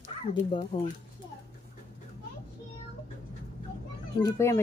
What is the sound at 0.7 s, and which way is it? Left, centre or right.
Speech, centre.